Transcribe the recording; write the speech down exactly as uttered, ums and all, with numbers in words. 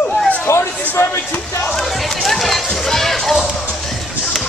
Party February two thousand.